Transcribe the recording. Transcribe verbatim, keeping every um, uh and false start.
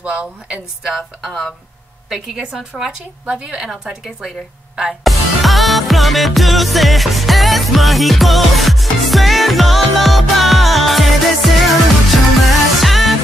Well and stuff. Um, thank you guys so much for watching. Love you, and I'll talk to you guys later. Bye. Háblame dulce, es mágico, sweet lullaby. Te deseo mucho más.